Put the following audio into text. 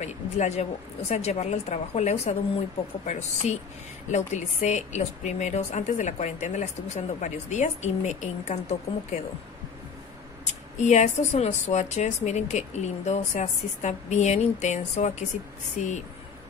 La llevo, o sea, llevarla al trabajo. La he usado muy poco, pero sí la utilicé los primeros, antes de la cuarentena la estuve usando varios días y me encantó cómo quedó. Y ya estos son los swatches, miren qué lindo, o sea, sí está bien intenso. Aquí sí, sí.